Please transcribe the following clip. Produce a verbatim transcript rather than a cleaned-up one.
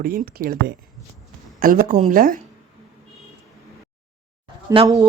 ಅಂತ ಕೇಳಿದೆ. ಅಲ್ವಾ ಕೋಮಲ? ನಾವು.